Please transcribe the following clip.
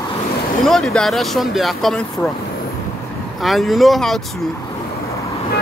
You know the direction they are coming from, and you know how to.